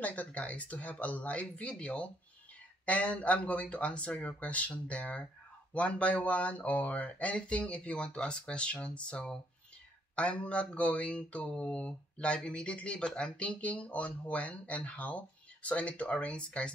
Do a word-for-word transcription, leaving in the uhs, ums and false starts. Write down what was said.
Like that, guys, to have a live video, and I'm going to answer your question there one by one or anything if you want to ask questions. So I'm not going to live immediately, but I'm thinking on when and how. So I need to arrange, guys.